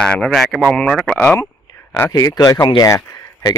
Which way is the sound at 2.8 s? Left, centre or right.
Left.